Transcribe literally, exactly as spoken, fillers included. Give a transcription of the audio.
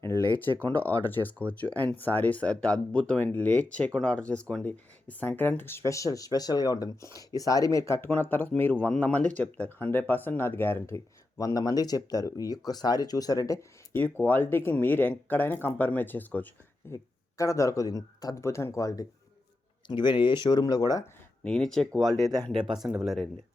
And late చేయకుండా order చేసుకోవచ్చు. And saris అయితే అద్భుతమైన, లేట్ చేయకుండా ఆర్డర్ చేసుకోండి. ఈ సంక్రాంతికి స్పెషల్ స్పెషల్గా ఉంటుంది. ఈ సారీ మీరు కట్టుకున్న తర్వాత మీరు వంద మందికి చెప్తారు, హండ్రెడ్ పర్సెంట్ నాది గ్యారంటీ. వంద మందికి చెప్తారు. ఈ యొక్క సారీ చూసారంటే ఈ క్వాలిటీకి మీరు ఎక్కడైనా కంపారిజన్ చేసుకోవచ్చు, ఎక్కడ దొరకదు ఇంత అద్భుతమైన క్వాలిటీ. ఈవెన్ ఏ షోరూంలో కూడా నేను ఇచ్చే క్వాలిటీ అయితే హండ్రెడ్ పర్సెంట్ ఇవ్వలేరండి.